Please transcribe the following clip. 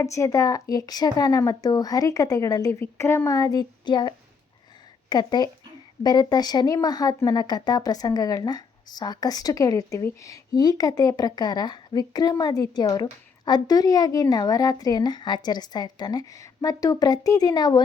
ರಾಜ್ಯದ ಯಕ್ಷಗಾನ ಮತ್ತು ಹರಿಕತೆಗಳಲ್ಲಿ ವಿಕ್ರಮಾದಿತ್ಯ ಕತೆ ಬೆರೆತ ಶನಿ ಮಹಾತ್ಮನ ಕಥಾ ಪ್ರಸಂಗಗಳನ್ನ ಸಾಕಷ್ಟು ಕೇಳಿರ್ತೀವಿ. ಈ ಕಥೆಯ ಪ್ರಕಾರ ವಿಕ್ರಮಾದಿತ್ಯ ಅವರು ಅದ್ಧೂರಿಯಾಗಿ ನವರಾತ್ರಿಯನ್ನು ಆಚರಿಸ್ತಾ ಇರ್ತಾನೆ ಮತ್ತು ಪ್ರತಿದಿನ.